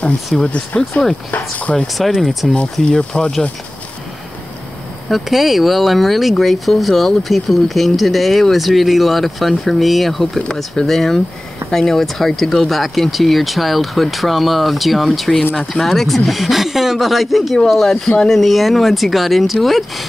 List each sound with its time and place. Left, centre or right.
0.4 s speech: centre
2.0 s speech: centre
2.5 s speech: centre
5.1 s speech: centre